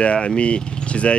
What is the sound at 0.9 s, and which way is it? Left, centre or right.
Speech, left.